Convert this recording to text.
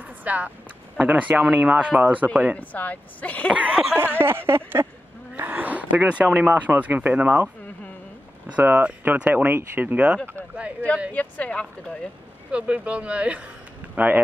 Start. I'm going to see how many marshmallows they put in. They're going to see how many marshmallows can fit in the mouth. So, do you want to take one each and go? Right, you have to say it after, don't you? Right,